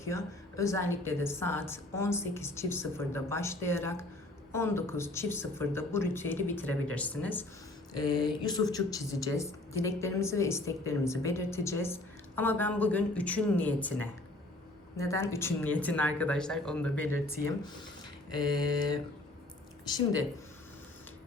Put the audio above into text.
Özellikle de saat 18.00'da başlayarak 19.00'da bu ritüeli bitirebilirsiniz. Yusufçuk çizeceğiz. Dileklerimizi ve isteklerimizi belirteceğiz. Ama ben bugün üçün niyetine. Neden üçün niyetine arkadaşlar, onu da belirteyim. Şimdi.